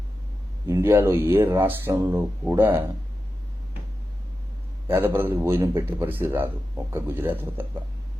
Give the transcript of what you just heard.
ఇండియాలో ఏ రాష్ట్రంలో కూడా పేద ప్రజలకు భోజనం పెట్టే పరిస్థితి రాదు, ఒక్క గుజరాత్లో తప్ప.